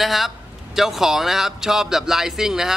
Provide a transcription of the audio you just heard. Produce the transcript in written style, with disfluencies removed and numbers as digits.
นะครับ เจ้าของนะครับชอบแบบลายซิ่งนะฮะ